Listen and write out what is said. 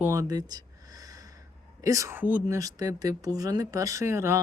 Ходить. І схуднеш ти, типу, вже не перший раз.